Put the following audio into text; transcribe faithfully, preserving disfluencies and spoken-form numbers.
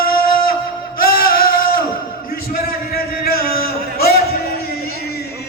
ओ, ईश्वरा धीरे धीरे ओ.